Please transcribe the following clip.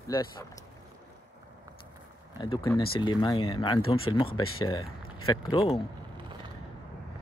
علاش؟ هذوك الناس اللي ما عندهمش المخ باش يفكروا.